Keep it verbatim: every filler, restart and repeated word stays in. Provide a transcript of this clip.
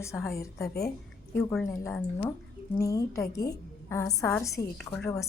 ಸಹ ಇರ್ತವೆ. ಇವುಗಳನ್ನೆಲ್ಲನೂ ನೀಟಾಗಿ ಸಾರಿಸಿ ಇಟ್ಕೊಂಡ್ರೆ.